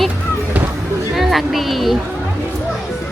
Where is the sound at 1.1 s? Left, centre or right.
Centre.